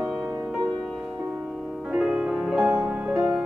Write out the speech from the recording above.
(no speech)